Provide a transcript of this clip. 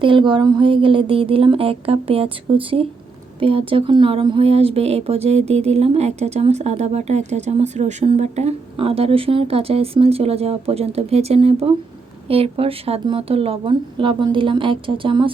তেল গরম হয়ে গেলে দিয়ে দিলাম 1 কাপ পেঁয়াজ কুচি। পেঁয়াজ যখন নরম হয়ে আসবে এ পর্যায়ে দিয়ে দিলাম 1 চা চামচ আদা বাটা, 1 চা চামচ রসুন বাটা। আদা রসুনের কাঁচা স্মেল চলে যাওয়া পর্যন্ত ভেজে নেব। এরপর স্বাদ মতো লবণ দিলাম 1 চা চামচ।